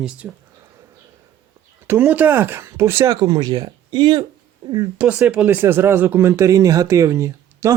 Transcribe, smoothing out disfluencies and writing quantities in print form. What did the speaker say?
Тому так, по-всякому є. І посипалися зразу коментарі негативні. Ну,